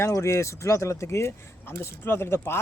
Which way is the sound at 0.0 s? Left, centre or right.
Left.